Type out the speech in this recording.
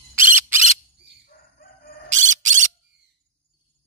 (no speech)